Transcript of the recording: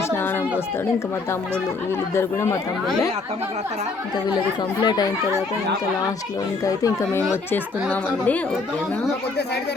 స్నానం పోస్తాడు. ఇంకా మా తమ్ముళ్ళు వీళ్ళిద్దరు కూడా మా తమ్ముళ్ళే. ఇంకా వీళ్ళది కంప్లీట్ అయిన తర్వాత ఇంకా లాస్ట్లో ఇంకా మేము వచ్చేస్తున్నామండి. ఓకేనా?